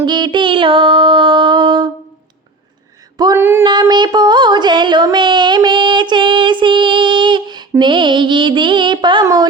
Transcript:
ముంగిటిలో. పున్నమి పూజలు మేమే చేసి నేయి దీపము.